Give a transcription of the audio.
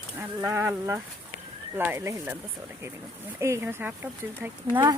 আল্লাহ আল্লাহ, লা ইলাহা ইল্লাল্লাহ, সুবহানাকা ইন্নী কুনতু মিনাজ। এই এখানে সাপ টাপ যদি থাকে। না।